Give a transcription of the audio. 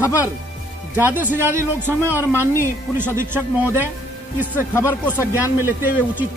खबर ज्यादा से ज्यादा लोग समय और माननीय पुलिस अधीक्षक महोदय इस खबर को संज्ञान में लेते हुए उचित।